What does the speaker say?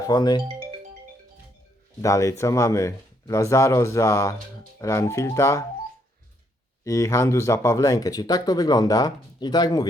Telefony. Dalej, co mamy? Lazaro za Ranfielda i Handu za Pawlenkę. Czyli tak to wygląda. I tak jak mówię.